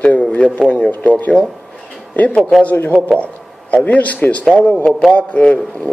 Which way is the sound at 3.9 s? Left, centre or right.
Left.